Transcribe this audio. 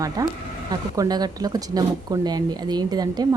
నాకు కొండగట్టులో ఒక చిన్న మొక్కు ఉండే అండి. అది ఏంటిదంటే మా